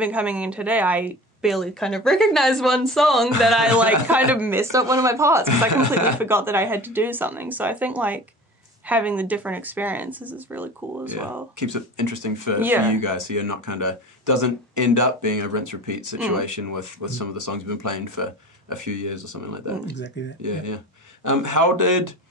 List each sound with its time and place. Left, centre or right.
0.0 s speech: centre
5.7 s speech: right
6.1 s speech: centre
11.6 s speech: right
12.5 s speech: centre
12.8 s speech: right
19.9 s speech: left
20.4 s speech: right